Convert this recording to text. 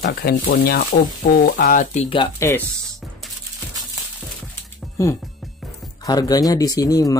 Handphonenya Oppo A3s. Harganya di sini.